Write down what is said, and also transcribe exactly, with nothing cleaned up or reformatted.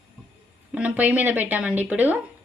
మనం పొయ్యి మీద పెట్టామండి. ఇప్పుడు.